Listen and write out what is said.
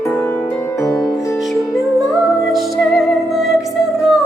Шумела лішчына, як.